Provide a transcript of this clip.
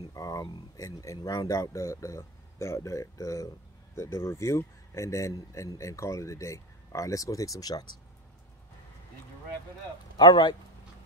And round out the review, and then and call it a day. All right, let's go take some shots. Need to wrap it up. All right.